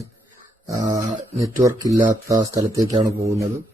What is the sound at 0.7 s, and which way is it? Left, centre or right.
Speech, centre.